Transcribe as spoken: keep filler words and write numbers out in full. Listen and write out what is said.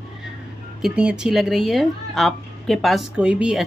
कितनी अच्छी लग रही है। आपके पास कोई भी।